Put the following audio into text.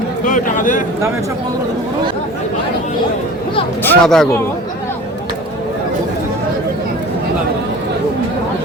সাদা গরু।